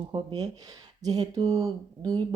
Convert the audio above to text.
হবে। যেহেতু 2।